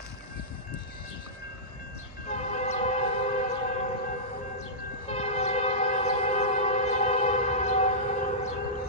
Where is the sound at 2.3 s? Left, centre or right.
Left.